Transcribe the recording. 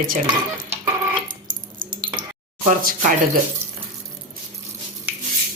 വെളിച്ചെണ്ണ, കുറച്ച് കടുക്.